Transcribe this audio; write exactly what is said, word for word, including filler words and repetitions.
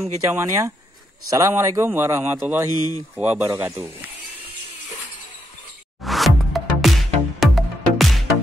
Kicau Mania. Assalamualaikum warahmatullahi wabarakatuh.